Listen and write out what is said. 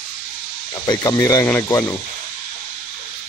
Napay kamera nga nagkuan oh.